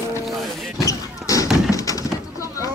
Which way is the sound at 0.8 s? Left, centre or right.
Left.